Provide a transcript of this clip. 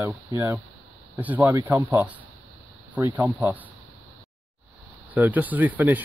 You know, this is why we compost, free compost. So just as we finish